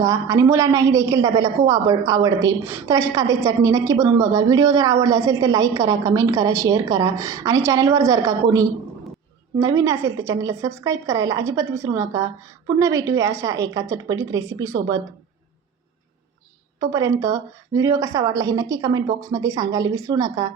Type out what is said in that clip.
आणि मुलांनाही देखील डब्याला खूप आवडते. तर अशी कांद्याची चटणी नक्की बनवून बघा. व्हिडिओ जर आवडला असेल तर लाईक करा, कमेंट करा, शेअर करा आणि चॅनलवर जर का कोणी नवीन असेल तर चॅनलला सबस्क्राईब करायला अजिबात विसरू नका. पुन्हा भेटूया अशा एका चटपटीत रेसिपीसोबत. तोपर्यंत व्हिडिओ कसा वाटला हे नक्की कमेंट बॉक्समध्ये सांगायला विसरू नका.